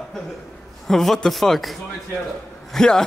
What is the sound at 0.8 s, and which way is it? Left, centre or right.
Speech, centre.